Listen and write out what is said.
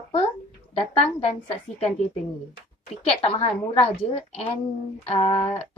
Datang dan saksikan teater ni. Tiket tak mahal, murah je and